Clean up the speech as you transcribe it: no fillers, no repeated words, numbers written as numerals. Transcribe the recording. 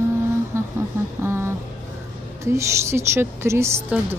1300.